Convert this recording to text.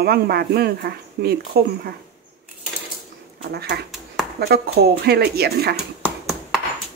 ระวังบาดมือค่ะ มีดคมค่ะ เอาละค่ะ แล้วก็โขลกให้ละเอียดค่ะ